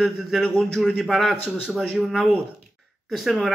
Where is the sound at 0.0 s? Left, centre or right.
Centre.